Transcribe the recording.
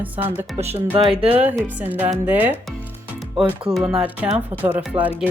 Sandık başındaydı. Hepsinden de oy kullanırken fotoğraflar.